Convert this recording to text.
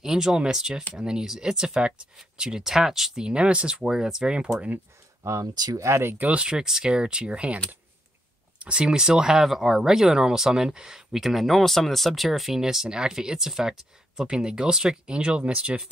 Angel of Mischief and then use its effect to detach the Nemesis Warrior, that's very important, to add a Ghostrick Scare to your hand. Seeing we still have our regular normal summon, we can then normal summon the Subterror Fiendness and activate its effect, flipping the Ghostrick Angel of Mischief